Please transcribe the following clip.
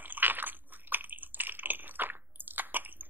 (no speech)